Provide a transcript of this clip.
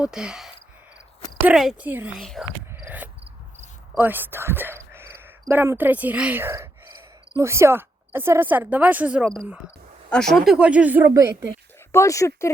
Третій рейх. Ось тут. Беремо третій рейх. Ну все, СРСР, давай щось зробимо. А що ти хочеш зробити? Польщу.